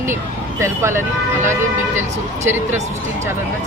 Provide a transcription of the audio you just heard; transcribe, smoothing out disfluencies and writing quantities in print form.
తెలపాలని, అలాగే మీకు తెలుసు చరిత్ర సృష్టించాలన్న.